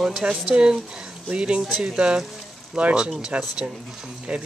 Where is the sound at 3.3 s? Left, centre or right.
Right.